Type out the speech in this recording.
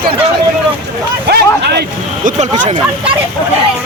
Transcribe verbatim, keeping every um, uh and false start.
উৎপল পিছনে। সরকারি পুলিশ।